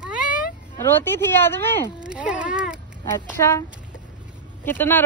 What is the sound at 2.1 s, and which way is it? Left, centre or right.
Speech, centre.